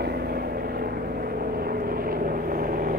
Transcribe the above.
(no speech)